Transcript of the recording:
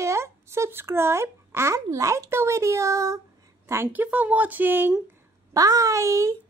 Subscribe and like the video. Thank you for watching. Bye.